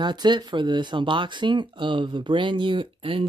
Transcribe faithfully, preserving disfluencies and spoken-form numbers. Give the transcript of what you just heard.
That's it for this unboxing of the brand new N.